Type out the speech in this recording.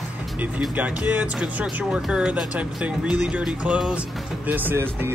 If you've got kids, construction worker, that type of thing, really dirty clothes, this is the